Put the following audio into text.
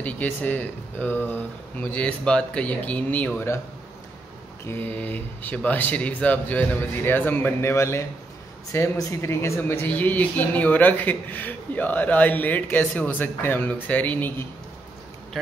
तरीके से मुझे इस बात का यकीन नहीं हो रहा कि शहबाज शरीफ साहब जो है ना वज़ीर आज़म बनने वाले हैं। सेम उसी तरीके से मुझे ये यकीन नहीं हो रहा कि यार आज लेट कैसे हो सकते हैं हम लोग, सैर ही नहीं की।